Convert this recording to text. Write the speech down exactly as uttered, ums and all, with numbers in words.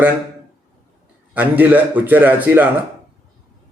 അഞ്ചില് ഉച്ചരാശിയിലാണ്.